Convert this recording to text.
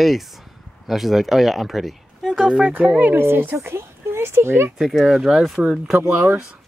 Ace. Now she's like, oh yeah, I'm pretty. We'll go for a car ride with us, okay? You guys stay here? We take a drive for a couple hours?